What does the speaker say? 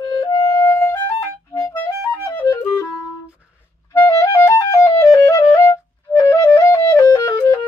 (no speech)